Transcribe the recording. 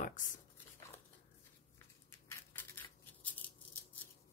Looks.